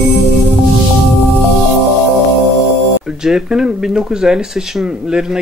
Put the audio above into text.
CHP'nin 1950 seçimlerine